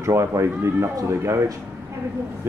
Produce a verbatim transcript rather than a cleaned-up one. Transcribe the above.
Driveway leading up to the garage.